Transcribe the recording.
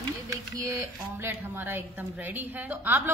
ये देखिए ऑमलेट हमारा एकदम रेडी है। तो आप लोग।